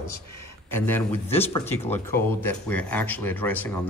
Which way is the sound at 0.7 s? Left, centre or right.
Centre.